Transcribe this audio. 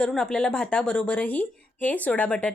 करून आपल्याला भाताबरोबरही हे सोडा बटाटे.